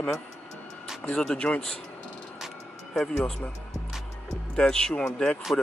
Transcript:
Man, these are the joints. Heavyocity, man. That shoe on deck for the